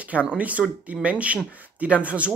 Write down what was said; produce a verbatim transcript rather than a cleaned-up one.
Kann. Und nicht so die Menschen, die dann versuchen,